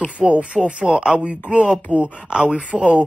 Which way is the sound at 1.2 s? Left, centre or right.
Right.